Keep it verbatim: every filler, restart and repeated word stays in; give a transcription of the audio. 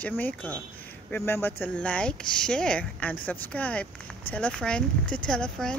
Jamaica. Remember to like, share, and subscribe. Tell a friend to tell a friend.